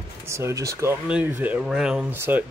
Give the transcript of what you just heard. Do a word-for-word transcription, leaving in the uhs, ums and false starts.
So just got to move it around so it